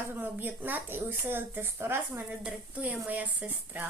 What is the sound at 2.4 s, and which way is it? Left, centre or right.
A woman's voice, right.